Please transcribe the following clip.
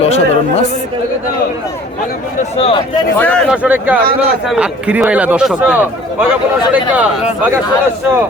অসাধারণ মাছ। আখিরি বাইলা দর্শক দেখেন। 1500 টাকা, 1600।